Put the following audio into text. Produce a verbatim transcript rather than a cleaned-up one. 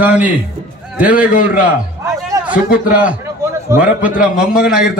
ದೇವೇಗೌಡರ ಸುಪುತ್ರ ವರಪುತ್ರ ಮೊಮ್ಮಗನಾಗಿರ್ತ.